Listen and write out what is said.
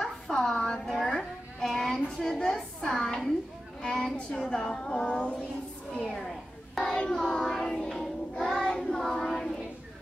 Father, and to the Son, and to the Holy Spirit. Good morning, good morning.